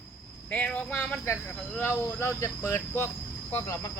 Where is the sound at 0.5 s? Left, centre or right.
Centre.